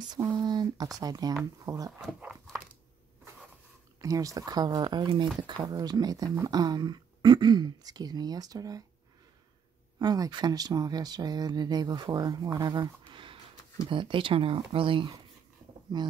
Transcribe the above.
This one upside down. Hold up. Here's the cover. I already made the covers. I made them, excuse me, yesterday. Or like finished them off yesterday or the day before, whatever. But they turned out really, really.